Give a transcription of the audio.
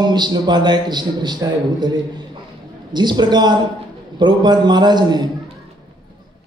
विष्णुपादाय कृष्ण पृष्ठाय भूतले। जिस प्रकार प्रभुपाद महाराज ने।